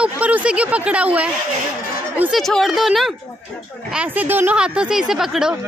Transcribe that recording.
ऊपर उसे क्यों पकड़ा हुआ है? उसे छोड़ दो ना, ऐसे दोनों हाथों से इसे पकड़ो।